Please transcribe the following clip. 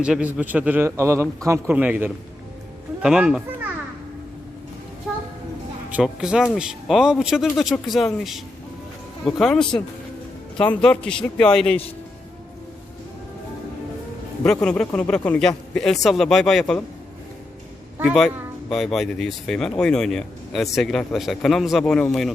Önce biz bu çadırı alalım, kamp kurmaya gidelim. Tamam mı? Baksana. Çok güzel. Çok güzelmiş. Aa, bu çadır da çok güzelmiş. Bakar mısın? Tam 4 kişilik bir aile için. Bırak onu, bırak onu, bırak onu, gel. Bir el salla, bay bay yapalım. Bir bay bay bay dedi Yusuf Eymen. Oyun oynuyor. Evet sevgili arkadaşlar, kanalımıza abone olmayı unutmayın.